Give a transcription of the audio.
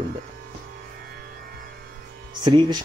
Sreekrishna.